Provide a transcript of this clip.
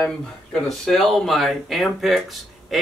I'm going to sell my Ampex